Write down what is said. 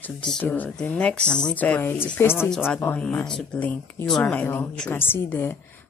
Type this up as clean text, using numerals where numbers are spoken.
So the next I'm going to go ahead to paste it to add my YouTube link URL. To my link. You can see there.